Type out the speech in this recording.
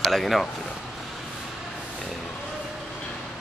Ojalá que no, pero.